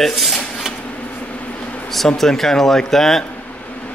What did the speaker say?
Something kind of like that.